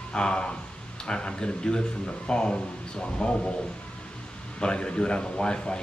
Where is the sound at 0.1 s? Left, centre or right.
Left.